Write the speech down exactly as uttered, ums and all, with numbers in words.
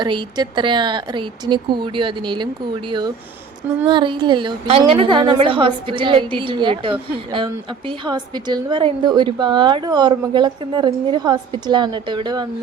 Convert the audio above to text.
Rate എത്രയാ, റേറ്റിന് കൂടിയോ അതിനേലും കൂടിയോ എന്നൊന്നും അറിയില്ലല്ലോ. പിന്നെ അങ്ങനെ നമ്മൾ ഹോസ്പിറ്റലിൽ എത്തിയിട്ടുണ്ട് കേട്ടോ. അപ്പോൾ ഈ ഹോസ്പിറ്റൽ എന്ന് പറയുന്നത് ഒരുപാട് ഓർമ്മകളൊക്കെ നിറഞ്ഞൊരു ഹോസ്പിറ്റലാണ് കേട്ടോ. ഇവിടെ വന്ന്.